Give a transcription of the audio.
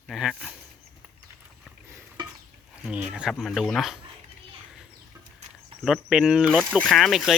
นะฮะ นี่นะครับมาดูเนาะ รถเป็นรถลูกค้าไม่เคย